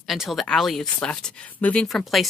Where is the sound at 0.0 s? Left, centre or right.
Centre.